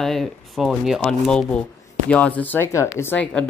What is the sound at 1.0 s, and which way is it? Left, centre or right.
Speech, centre.